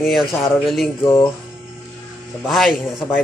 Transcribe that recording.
Ngayon sa araw ng linggo sa bahay, nasa bahay.